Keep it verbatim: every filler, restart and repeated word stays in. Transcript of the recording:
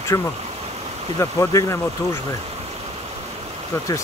I da podignemo tužbe protiv.